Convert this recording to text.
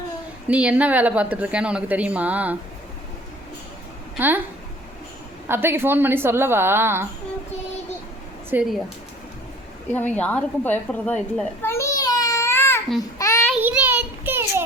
நீ என்ன வேலை பார்த்துட்டு இருக்கேன்னு உனக்கு தெரியுமா? ஆ, அத்தைக்கு ஃபோன் பண்ணி சொல்லவா? சரியா? அவன் யாருக்கும் பயப்படுறதா இல்லை. ம்.